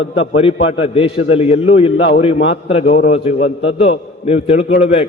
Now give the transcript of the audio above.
ಅಂತ ಪರಿಪಾಠ ದೇಶದಲ್ಲಿ ಎಲ್ಲೂ ಇಲ್ಲ. ಅವರಿಗೆ ಮಾತ್ರ ಗೌರವ ಸಿಗುವಂಥದ್ದು ನೀವು ತಿಳ್ಕೊಳ್ಬೇಕು.